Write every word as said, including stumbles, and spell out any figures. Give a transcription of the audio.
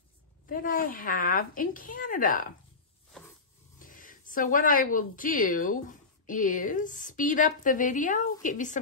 that I have in Canada. So what I will do is speed up the video, give you some